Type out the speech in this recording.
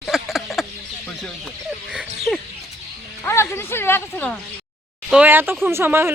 তো এতক্ষণ সময় হলো।